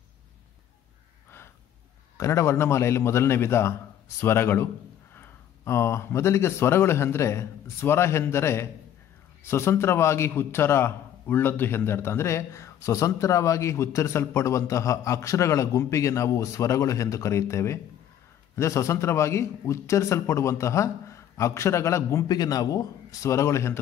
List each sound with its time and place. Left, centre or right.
2.1 s a man's voice: left
22.3 s a man's voice: left